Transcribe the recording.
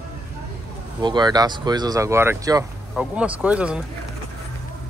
Vou guardar as coisas agora aqui, ó. Algumas coisas, né?